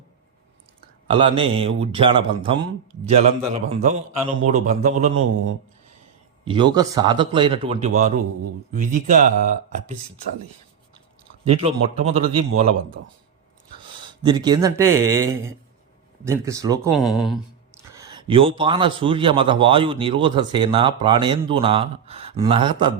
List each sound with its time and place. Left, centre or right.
1.1 s a man's voice: centre
6.4 s a man's voice: centre
11.4 s speech: centre
14.2 s a man's voice: centre
17.0 s a man's voice: centre